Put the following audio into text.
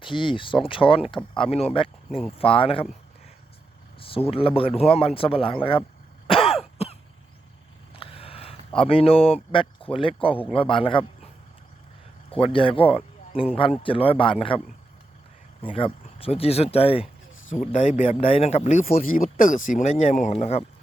ที2ช้อนกับอะมิโนแบ็ก1ฝานะครับ สูตรระเบิดหัวมันสำปะหลังนะครับ อะมิโนแบ็กขวดเล็กก็600 บาทนะครับ ขวดใหญ่ก็1,700 บาทนะครับ นี่ครับสนใจสูตรใดแบบใดนะครับ หรือโฟทีบุตเตอร์สีมันแง่มองนะครับ